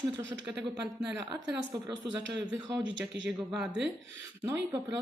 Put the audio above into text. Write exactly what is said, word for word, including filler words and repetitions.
Troszeczkę tego partnera, a teraz po prostu zaczęły wychodzić jakieś jego wady, no i po prostu.